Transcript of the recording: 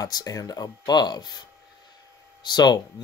And above. So